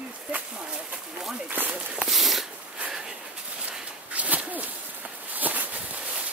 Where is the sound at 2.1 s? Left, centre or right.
Centre.